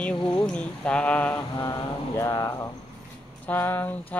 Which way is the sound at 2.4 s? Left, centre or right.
Left.